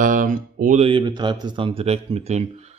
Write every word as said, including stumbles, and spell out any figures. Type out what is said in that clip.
Ähm, oder ihr betreibt es dann direkt mit dem